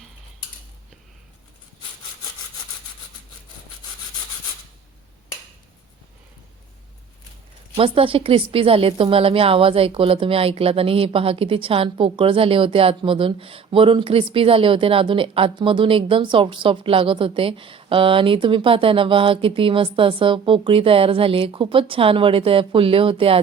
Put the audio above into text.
मस्त असे क्रिस्पी झाले. तुम्हाला मी आवाज ऐकवला, तुम्ही ऐकलात. आणि हे पहा किती छान पोकळ झाले होते आतमधून, वरून क्रिस्पी झाले होते आणि आतमधून एकदम सॉफ्ट सॉफ्ट लागत होते. आणि तुम्ही पाहताय ना, पहा किती मस्त असं पोकळी तयार झाली. खूपच छान वडे तयार फुलले होते आज.